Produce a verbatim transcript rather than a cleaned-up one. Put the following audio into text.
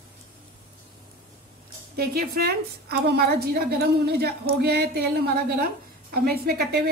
देखिए फ्रेंड्स, अब हमारा जीरा गर्म होने हो गया है, तेल हमारा गर्म। अब मैं इसमें कटे हुए